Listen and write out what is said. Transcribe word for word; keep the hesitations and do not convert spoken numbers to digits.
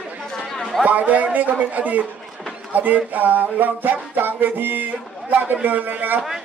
ฝ่ายแดงนี่ก็เป็นอดีต อดีตรองแชมป์จากเวทีราชดำเนินเลยนะครับ